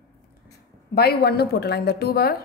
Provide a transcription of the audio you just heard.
By 1 போட்டலாம். இந்த 2வை.